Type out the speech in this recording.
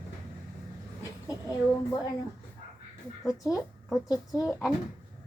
Ewan ba ano? Puchi? Puchichi? Ano?